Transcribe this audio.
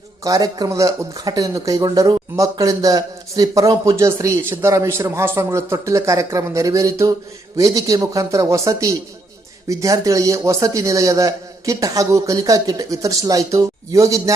ಕಾರ್ಯಕ್ರಮದ ಉದ್ಘಾಟನೆಯನ್ನು ಕೈಗೊಂಡರು. ಮಕ್ಕಳಿಂದ ಶ್ರೀ ಪರಮಪೂಜ್ಯ ಶ್ರೀ ಸಿದ್ದರಾಮೇಶ್ವರ ಮಹಾಸ್ವಾಮಿಗಳ ತೊಟ್ಟಿಲ ಕಾರ್ಯಕ್ರಮ ನೆರವೇರಿತು. ವೇದಿಕೆ ಮುಖಾಂತರ ವಸತಿ ವಿದ್ಯಾರ್ಥಿಗಳಿಗೆ ವಸತಿ ನಿಲಯದ ಕಿಟ್ ಹಾಗೂ ಕಲಿಕಾ ಕಿಟ್ ವಿತರಿಸಲಾಯಿತು. ಯೋಗಿ.